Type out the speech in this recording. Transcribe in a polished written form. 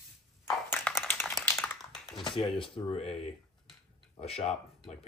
You see I just threw a shop like